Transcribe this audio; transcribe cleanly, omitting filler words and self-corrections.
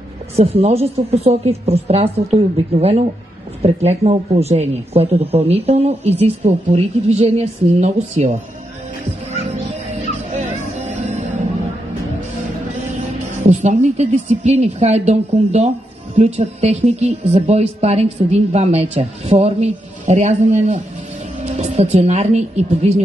Са в множество посоки в пространството и обикновено в приклекнало положение, което допълнително изисква упорити движения с много сила. Основните дисциплини в Хайдон Кундо включват техники за бой и спаринг с един-два меча, форми, рязане на стационарни и подвижни.